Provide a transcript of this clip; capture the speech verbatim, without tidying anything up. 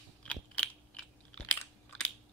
(no speech)